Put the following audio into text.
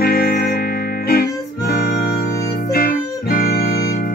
His voice to me.